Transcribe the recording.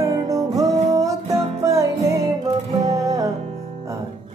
गर्नुभयो तपाईँले ममा।